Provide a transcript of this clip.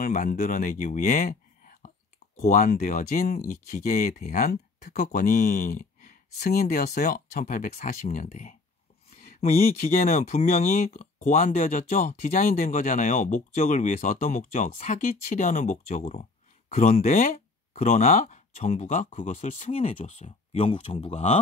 만들어내기 위해 고안되어진 이 기계에 대한 특허권이 승인되었어요. 1840년대에. 그럼 이 기계는 분명히 고안되어졌죠? 디자인된 거잖아요. 목적을 위해서. 어떤 목적? 사기치려는 목적으로. 그런데 그러나 정부가 그것을 승인해 줬어요. 영국 정부가.